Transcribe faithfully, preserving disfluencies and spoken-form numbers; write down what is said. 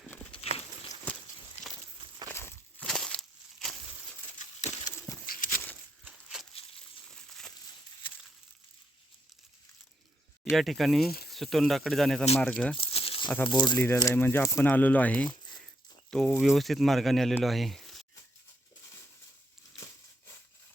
या ठिकाणी सुतोंडाकडे जाण्याचा मार्ग असा बोर्ड लिहिलेला आहे, म्हणजे आपण आलेलो आहे तो व्यवस्थित मार्गाने आलेलो आहे.